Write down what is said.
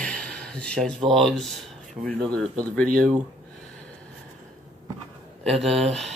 This is Shy's Vlogs. Coming another video. And.